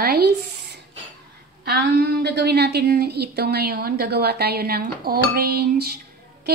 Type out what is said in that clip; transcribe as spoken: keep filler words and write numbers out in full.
Guys, ang gagawin natin ito ngayon, gagawa tayo ng orange.